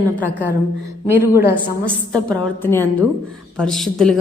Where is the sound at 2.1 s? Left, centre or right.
Centre.